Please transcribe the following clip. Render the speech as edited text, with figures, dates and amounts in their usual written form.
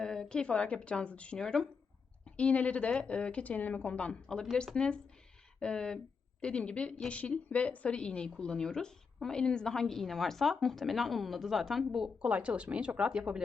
Keyif alarak yapacağınızı düşünüyorum. İğneleri de keçeyenileme.com'dan alabilirsiniz. Dediğim gibi yeşil ve sarı iğneyi kullanıyoruz. Ama elinizde hangi iğne varsa muhtemelen onunla da zaten bu kolay çalışmayı çok rahat yapabilirsiniz.